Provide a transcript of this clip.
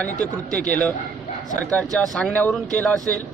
आणि ते कृत्य केलं, सरकारच्या सांगण्यावरून केलं असेल.